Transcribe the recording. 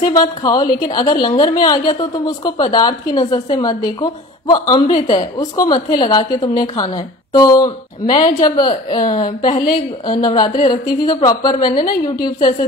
से मत खाओ, लेकिन अगर लंगर में आ गया तो तुम उसको पदार्थ की नजर से मत देखो, वो अमृत है, उसको मत्थे लगा के तुमने खाना है। तो मैं जब पहले नवरात्रि रखती थी तो प्रॉपर मैंने ना यूट्यूब से ऐसे।